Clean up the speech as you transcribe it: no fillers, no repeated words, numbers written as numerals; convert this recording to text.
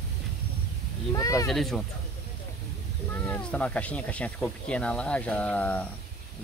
E vou trazer eles junto. Eles estão na caixinha, a caixinha ficou pequena lá, já.